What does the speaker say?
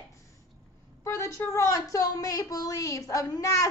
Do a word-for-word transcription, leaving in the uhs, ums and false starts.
For the Toronto Maple Leafs of Naz.